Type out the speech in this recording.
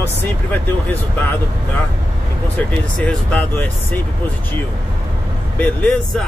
Sempre vai ter um resultado, tá? E com certeza esse resultado é sempre positivo. Beleza?